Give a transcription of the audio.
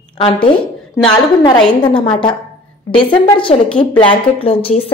అంటే 4:30 అయిందన్నమాట. డిసెంబర్ చలికి బ్లాంకెట్లోంచి.